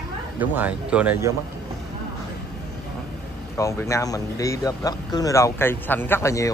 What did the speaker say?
Đúng rồi, chùa này vô mắt. Còn Việt Nam mình đi bất cứ nơi đâu cây xanh rất là nhiều.